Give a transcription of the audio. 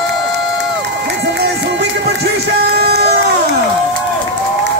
Make some noise for Wicked Patricia!